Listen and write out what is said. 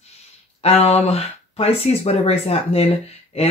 Pisces, whatever is happening,